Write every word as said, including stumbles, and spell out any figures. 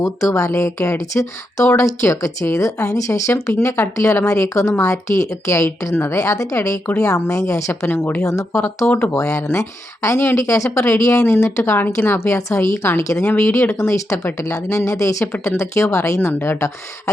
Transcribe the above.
തൂത്ത് വലയൊക്കെ അടിച്ച് തുടയ്ക്കുകയൊക്കെ ചെയ്ത്. അതിന് ശേഷം പിന്നെ കട്ടിലും അലമാരിയൊക്കെ ഒന്ന് മാറ്റി ഒക്കെ ആയിട്ടിരുന്നത്. അതിന്റെ ഇടയിൽ കൂടി അമ്മയും കേശപ്പനും കൂടി ഒന്ന് പുറത്തോട്ട് പോയായിരുന്നേ. അതിന് വേണ്ടി കേശപ്പൻ റെഡിയായി നിന്നിട്ട് കാണിക്കുന്ന അഭ്യാസമാണ് ഈ കാണിക്കുന്നത്. ഞാൻ വീഡിയോ എടുക്കുന്നത് ഇഷ്ടപ്പെട്ടില്ല. അതിനെന്നെ ദേഷ്യപ്പെട്ട് എന്തൊക്കെയോ പറയുന്നുണ്ട് കേട്ടോ.